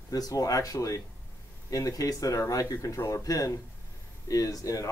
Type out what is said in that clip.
This will actually, in the case that our microcontroller pin is in an